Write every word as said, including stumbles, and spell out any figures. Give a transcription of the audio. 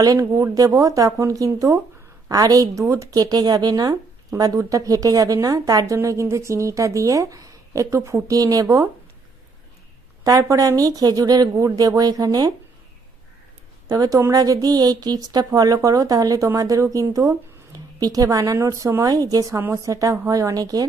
নলেন গুড় দেব তখন কিন্তু আর এই দুধ কেটে যাবে না বা দুধটা ফেটে যাবে না, তার জন্য কিন্তু চিনিটা দিয়ে একটু ফুটিয়ে নেব। তারপরে আমি খেজুরের গুড় দেব এখানে। তবে তোমরা যদি এই টিপসটা ফলো করো তাহলে তোমাদেরও কিন্তু পিঠে বানানোর সময় যে সমস্যাটা হয় অনেকের।